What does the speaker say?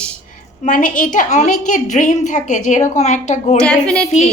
মানে এটা অনেকের ড্রিম থাকে যে এরকম একটা গোল্ডের। ডেফিনেটলি।